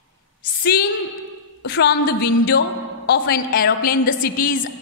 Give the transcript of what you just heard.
Seen from the window of an aeroplane, the city is